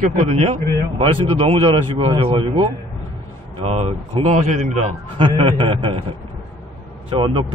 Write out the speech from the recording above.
느꼈거든요. 그래요? 말씀도 너무 잘하시고 하셔가지고 예. 야, 건강하셔야 됩니다. 예, 예. 저 언덕.